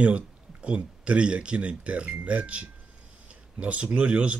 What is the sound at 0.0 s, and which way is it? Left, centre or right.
Speech, right.